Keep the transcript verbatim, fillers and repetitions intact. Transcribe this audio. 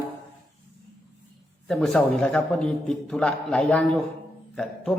แต่มื้อเช้านี่แหละครับพอดีติดธุระหลายอย่างอยู่ก็โทร